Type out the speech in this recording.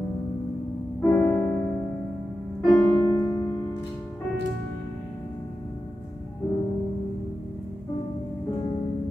(no speech)